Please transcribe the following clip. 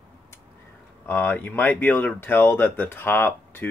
You might be able to tell that the top two